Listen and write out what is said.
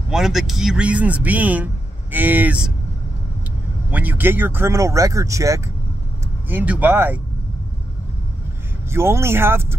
One of the key reasons being is when you get your criminal record check in Dubai, you only have